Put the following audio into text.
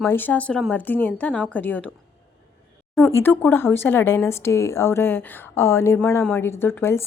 ಮಹಿಷಾಸುರ ಮರ್ದಿನಿ ಅಂತ ನಾವು ಕರೆಯೋದು. ಇದು ಕೂಡ ಹೊಯ್ಸಳ ಡೈನಸ್ಟಿ ಅವರೇ ನಿರ್ಮಾಣ ಮಾಡಿರೋದು. 12th.